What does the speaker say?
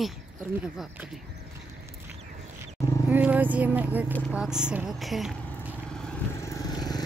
और मैं वॉक कर रही हूँ। व्यूअर्स, ये हमारे घर के पास सड़क है।